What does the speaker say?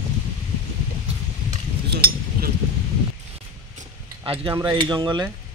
আজকে আমরা এই জঙ্গলে।